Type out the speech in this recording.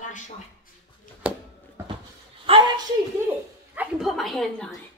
Last try. I actually did it. I can put my hands on it.